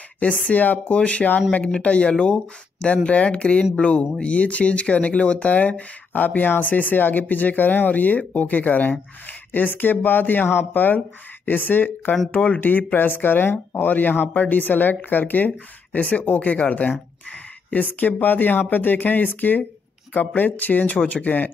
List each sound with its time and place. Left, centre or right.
0.5 s speech: left